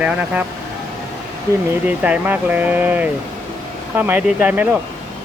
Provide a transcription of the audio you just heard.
แล้วนะครับ พี่หมีดีใจมากเลย ป้าไหมดีใจไหมลูก?